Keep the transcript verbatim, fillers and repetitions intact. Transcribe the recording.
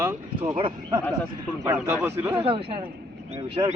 पडता बसून. हुशार.